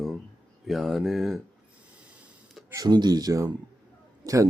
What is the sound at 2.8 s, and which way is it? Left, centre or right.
A man's voice, right.